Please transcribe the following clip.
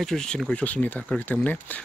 해주시는 것이 좋습니다. 그렇기 때문에.